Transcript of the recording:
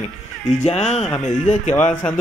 Y ya a medida que va avanzando